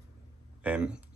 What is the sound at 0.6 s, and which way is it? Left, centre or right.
Speech, centre.